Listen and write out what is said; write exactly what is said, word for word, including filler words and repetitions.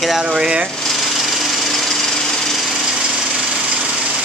Get out over here.